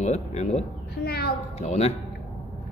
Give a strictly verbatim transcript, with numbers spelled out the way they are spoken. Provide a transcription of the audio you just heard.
មើលអានមើល ខ្នោត ល្អណាស់។